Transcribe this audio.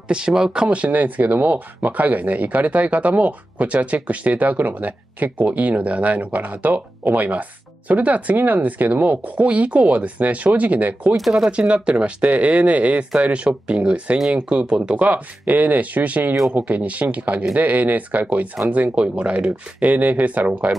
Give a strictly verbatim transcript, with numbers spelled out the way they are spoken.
てしまうかもしれないんですけども、まあ、海外ね、行かれたい方もこちらチェックしていただくのもね、結構いいのではないのかなと思います。それでは次なんですけれども、ここ以降はですね、正直ね、こういった形になっておりまして、エーエヌエー A スタイルショッピングせんえんクーポンとか、エーエヌエー終身医療保険に新規加入でエーエヌエースカイコインさんぜんコインもらえる、エーエヌエーフェスタのお買い